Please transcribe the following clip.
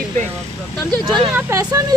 समझे, जो यहाँ पैसा।